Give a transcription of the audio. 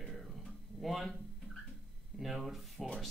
1, node 4.